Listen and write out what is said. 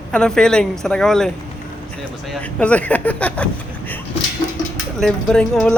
Anong feeling sa nakahuli? Masaya, masaya. Masaya. Libreng ulam.